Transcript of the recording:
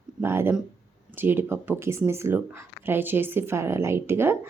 బాదం, జీడిపప్పు, కిస్మిస్లు ఫ్రై చేసి లైట్గా.